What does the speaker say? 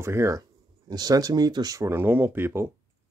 Over here, in centimeters for the normal people.